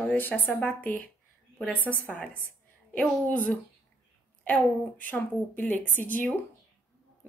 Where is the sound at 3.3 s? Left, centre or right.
Centre.